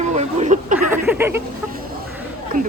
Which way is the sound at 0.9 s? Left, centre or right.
Centre.